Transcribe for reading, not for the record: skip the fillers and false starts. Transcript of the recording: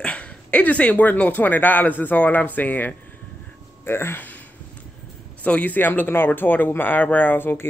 It just ain't worth no $20 is all I'm saying. So you see I'm looking all retarded with my eyebrows. Okay.